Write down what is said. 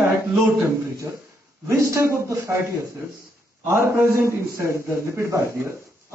At low temperature, which type of the fatty acids are present inside the lipid bilayer?